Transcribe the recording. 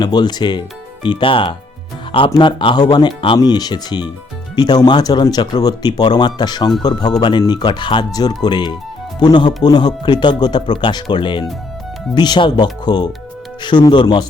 বলছে, পিতা, আপনার আহ্বানে আমি এসেছি। পিতা উমাচরণ চক্রবর্তী পরমাত্মা শঙ্কর ভগবানের নিকট হাত জোর করে পুনঃ পুনঃ কৃতজ্ঞতা প্রকাশ করলেন। বিশাল বক্ষ, সুন্দর।